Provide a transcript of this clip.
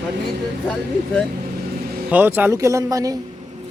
पाणी तर चाललीच आहे. हो, चालू केलं ना पाणी.